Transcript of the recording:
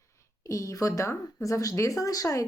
І вода завжди залишається.